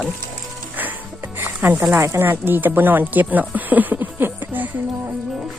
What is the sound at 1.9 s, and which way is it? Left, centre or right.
Speech, right.